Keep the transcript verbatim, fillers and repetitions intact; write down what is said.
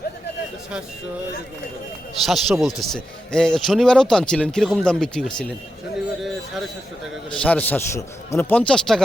সাতশো বলতেছে। এ, শনিবারও তো আনছিলেন, কিরকম দাম বিক্রি করছিলেন? শনিবারে সাড়ে সাতশো টাকা করে। সাড়ে সাতশো, মানে পঞ্চাশ টাকা।